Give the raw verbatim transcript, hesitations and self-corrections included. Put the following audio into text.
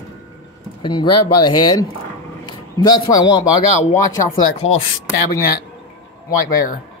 I can grab it by the head. That's what I want, but I gotta watch out for that claw stabbing that white bear.